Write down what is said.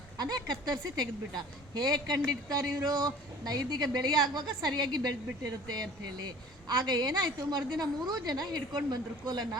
ಅಂದರೆ ಕತ್ತರಿಸಿ ತೆಗೆದ್ಬಿಟ್ಟ. ಹೇಗೆ ಕಂಡಿಡ್ತಾರೆ ಇವರು? ನೈದಿಗ ಬೆಳಿಗ್ಗೆ ಆಗುವಾಗ ಸರಿಯಾಗಿ ಬೆಳೆದ್ಬಿಟ್ಟಿರುತ್ತೆ ಅಂತ ಹೇಳಿ. ಆಗ ಏನಾಯಿತು, ಮರುದಿನ ಮೂರೂ ಜನ ಹಿಡ್ಕೊಂಡು ಬಂದರು ಕೋಲನ್ನು.